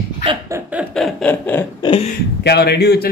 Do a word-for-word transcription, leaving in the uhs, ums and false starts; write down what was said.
क्या रेडी हो? चल।